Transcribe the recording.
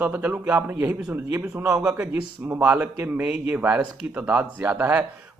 बताता चलूँ कि आपने ये भी सुना होगा कि जिस ममालिक के में ये वायरस की तादाद ज़्यादा है।